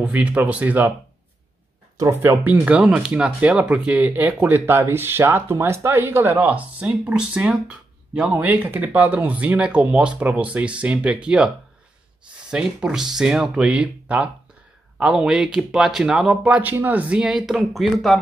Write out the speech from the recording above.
O vídeo para vocês da troféu pingando aqui na tela, porque é coletável e chato, mas tá aí, galera, ó, 100% de Alan Wake, aquele padrãozinho, né, que eu mostro para vocês sempre aqui, ó, 100% aí, tá? Alan Wake platinado, uma platinazinha aí, tranquilo, tá?